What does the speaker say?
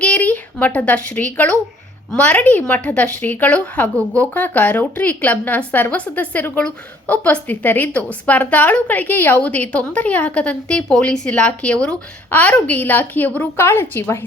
ಮಠದ ಶ್ರೀಗಳು, ಮರಡಿ ಮಠದ ಶ್ರೀಗಳು ಹಾಗೂ ಗೋಕಾಕ ರೋಟರಿ ಕ್ಲಬ್ನ ಸರ್ವ ಸದಸ್ಯರುಗಳು ಉಪಸ್ಥಿತರಿದ್ದು, ಸ್ಪರ್ಧಾಳುಗಳಿಗೆ ಯಾವುದೇ ತೊಂದರೆಯಾಗದಂತೆ ಪೊಲೀಸ್ ಇಲಾಖೆಯವರು, ಆರೋಗ್ಯ ಇಲಾಖೆಯವರು ಕಾಳಜಿ ವಹಿಸಿದರು.